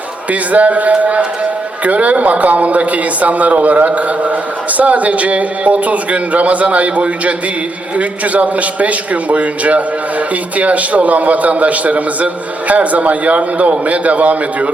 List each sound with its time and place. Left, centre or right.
0.3 s a man's voice: right